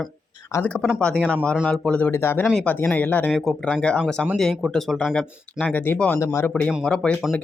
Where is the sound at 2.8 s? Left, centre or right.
Left.